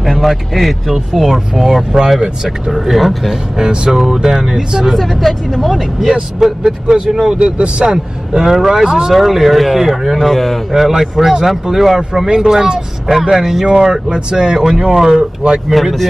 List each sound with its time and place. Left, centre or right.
0.0 s speech: centre
2.7 s speech: centre
3.5 s speech: centre
5.0 s speech: centre
10.7 s speech: centre
15.7 s speech: centre